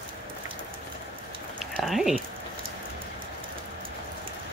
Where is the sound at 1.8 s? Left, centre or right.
Centre.